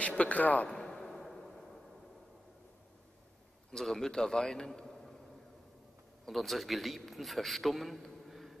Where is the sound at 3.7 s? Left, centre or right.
Centre.